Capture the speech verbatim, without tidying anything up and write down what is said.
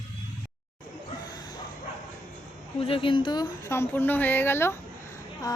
পুজো কিন্তু সম্পূর্ণ হয়ে গেল।